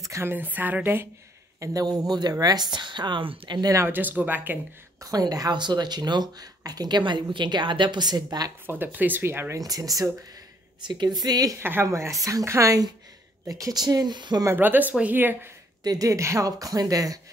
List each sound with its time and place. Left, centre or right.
0.0 s a sound: right
0.3 s speech: right
1.6 s a woman's voice: right
3.7 s speech: right
5.0 s speech: right
7.0 s a woman's voice: right
8.6 s speech: right
9.6 s speech: right
10.8 s speech: right
11.5 s a woman's voice: right
14.6 s speech: right
15.8 s speech: right